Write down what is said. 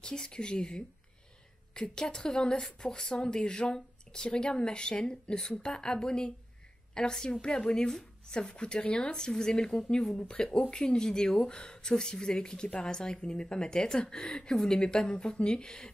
Qu'est-ce que j'ai vu? Que 89% des gens qui regardent ma chaîne ne sont pas abonnés. Alors s'il vous plaît, abonnez-vous. Ça vous coûte rien. Si vous aimez le contenu, vous louperez aucune vidéo. Sauf si vous avez cliqué par hasard et que vous n'aimez pas ma tête, que vous n'aimez pas mon contenu.